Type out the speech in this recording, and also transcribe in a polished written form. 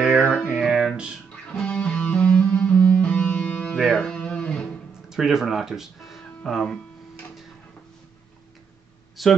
There and there. Three different octaves. So